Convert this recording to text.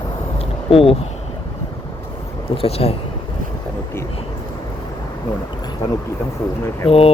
โอ้ นี่ก็ใช่ ทานุกิ นู่นน่ะทานุกิทั้งฝูงเลยแถว โอ้